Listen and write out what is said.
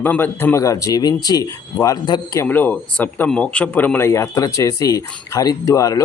ధర్మబద్ధముగా జీవించి వార్ధక్యంలో సప్త మోక్షపురముల యాత్ర చేసి హరిద్వారలో.